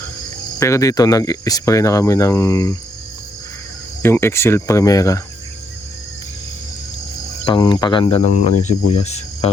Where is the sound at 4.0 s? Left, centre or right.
Centre.